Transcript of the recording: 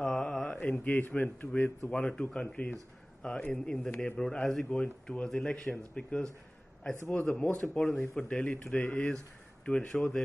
engagement with one or two countries in the neighborhood as we go in towards elections, because I suppose the most important thing for Delhi today is to ensure there